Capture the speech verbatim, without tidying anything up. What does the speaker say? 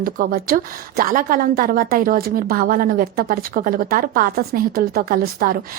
అందుకోవచ్చు. చాలా కాలం తర్వాత ఈ రోజు మీరు భావాలను వ్యక్తపరచుకోగలుగుతారు. పాత స్నేహితులతో కలుస్తారు.